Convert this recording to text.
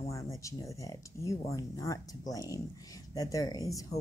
I want to let you know that you are not to blame, that there is hope.